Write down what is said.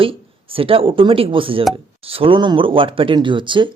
সেটা অটোমেটিক বসে যাবে। 16 নম্বর ওয়ার্ড প্যাটার্নটি হচ্ছে।